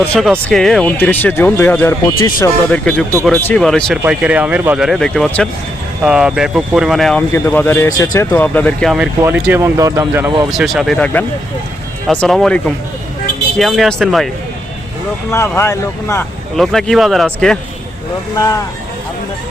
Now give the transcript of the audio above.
দর্শক, আজকে 29শে জুন 2025 আপনাদেরকে যুক্ত করেছি বাংলাদেশের পাইকারি আমের বাজারে। দেখতে পাচ্ছেন ব্যাপক পরিমাণে আম কিন্তু বাজারে এসেছে। তো আপনাদেরকে আমের কোয়ালিটি এবং দরদাম জানাবো, অবশ্যই সাথেই থাকবেন। আসসালামু আলাইকুম, কি আম নিয়ে আসছেন ভাই? লোকনা ভাই, লোকনা। লোকনা কি বাজার আজকে? লোকনা। আপনার।